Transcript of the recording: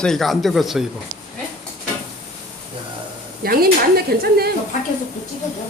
이거 안 되겠어 이거. 양님 맞네, 괜찮네. 밖에서 또 찍어줘.